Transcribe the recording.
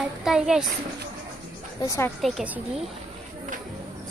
Satai, guys. Ada sate kat sini.